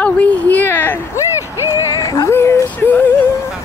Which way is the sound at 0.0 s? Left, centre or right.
Left.